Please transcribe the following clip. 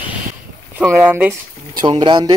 Son grandes. Son grandes.